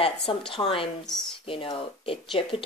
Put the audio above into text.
That sometimes, you know, it jeopardizes.